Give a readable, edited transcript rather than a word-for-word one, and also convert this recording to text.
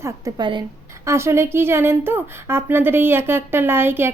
থাকতে পারেন। আসলে কি জানেন তো, আপনাদের এই এক একটা লাইক, এক